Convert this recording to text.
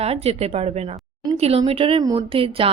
আর যেতে পারবে না। 3 কিলোমিটারের মধ্যে যা।